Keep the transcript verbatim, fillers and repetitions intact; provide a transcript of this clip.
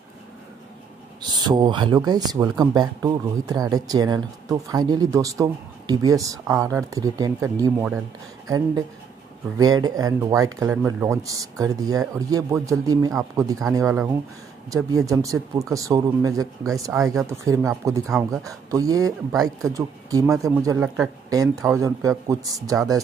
So hello guys, welcome back to Rohit Rider channel. तो finally दोस्तों T V S R R three ten का new model and red and white colour में launch कर दिया है और ये बहुत जल्दी मैं आपको दिखाने वाला हूँ। जब ये जमशेदपुर का शोरूम में जब गाइस आएगा तो फिर मैं आपको दिखाऊंगा। तो ये बाइक का जो कीमत है मुझे लगता है टेन थाउजेंड रुपया कुछ ज़्यादा।